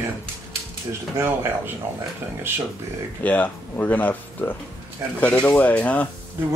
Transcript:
Is the bell housing on that thing is so big. Yeah, we're gonna have to cut it away, huh?